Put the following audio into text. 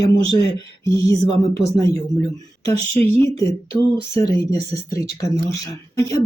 Я, може, її з вами познайомлю. Та що їде, то середня сестричка наша. А я